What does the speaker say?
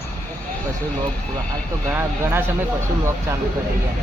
પછી લોક આજ તો ઘણા ઘણા સમય પછી લોક ચાલુ કરે યાર.